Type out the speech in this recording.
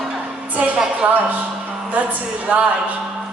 Tellaklar, natırlar.